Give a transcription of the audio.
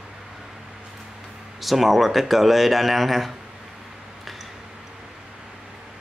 Số 1 là cái cờ lê đa năng ha.